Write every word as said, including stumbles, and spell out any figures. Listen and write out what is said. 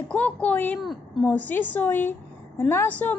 देखो कोई मौसी सोई, ना सो।